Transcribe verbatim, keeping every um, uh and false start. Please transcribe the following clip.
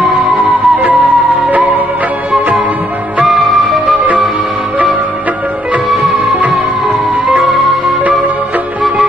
(no speech)